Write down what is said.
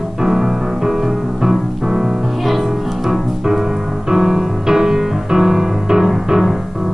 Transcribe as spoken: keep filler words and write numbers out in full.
Hands.